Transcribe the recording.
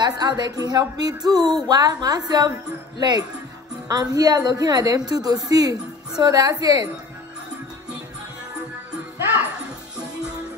That's how they can help me too. Why myself, like, I'm here looking at them too to see. So that's it.